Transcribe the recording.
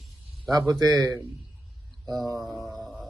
లేకపోతే.